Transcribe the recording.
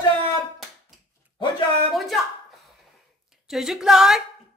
Hocam. Hocam. Hocam. Çocuklar.